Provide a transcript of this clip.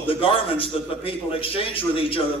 The garments that the people exchanged with each other.